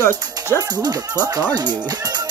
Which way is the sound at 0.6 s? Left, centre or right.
Right.